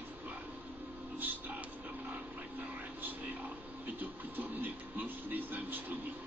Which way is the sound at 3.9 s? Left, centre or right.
Right.